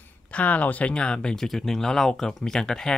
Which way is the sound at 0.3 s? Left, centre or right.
Left.